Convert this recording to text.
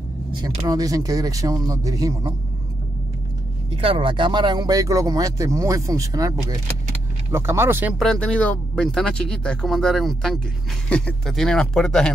Siempre nos dicen qué dirección nos dirigimos, ¿no? Y claro, la cámara en un vehículo como este es muy funcional porque los Camaros siempre han tenido ventanas chiquitas, es como andar en un tanque. Este tiene unas puertas.